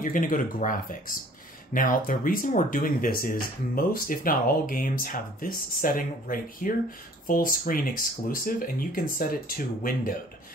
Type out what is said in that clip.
You're going to go to graphics. Now, the reason we're doing this is most, if not all, games have this setting right here, full screen exclusive, and you can set it to windowed.